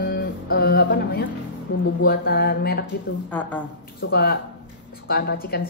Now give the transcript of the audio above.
Apa namanya? Bumbu buatan merek gitu. Sukaan racikan.